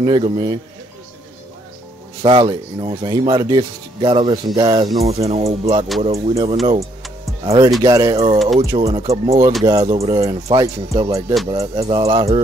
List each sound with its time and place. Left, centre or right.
0.0 s speech: centre
2.2 s speech: centre